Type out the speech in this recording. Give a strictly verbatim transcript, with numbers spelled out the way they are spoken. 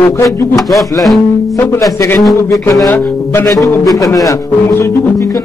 O ka jugu tɔ fila ye, sabula sɛgɛn jugu bɛ kɛnɛya, bana jugu bɛ kɛnɛya, muso jugu tɛ kɛnɛya.